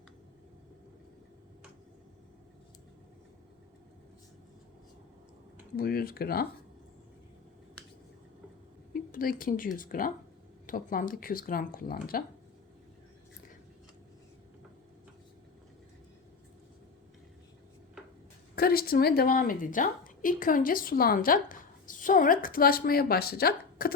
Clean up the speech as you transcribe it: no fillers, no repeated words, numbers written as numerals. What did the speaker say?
Bu 100 gram. Bu da ikinci 100 gram. Toplamda 200 gram kullanacağım. Karıştırmaya devam edeceğim. İlk önce sulanacak. Sonra katılaşmaya başlayacak.